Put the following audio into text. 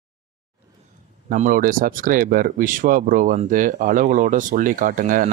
நம்மளுடைய subscriber Vishwa bro வந்து அளவுகளோடு சொல்லி காட்டுங்க.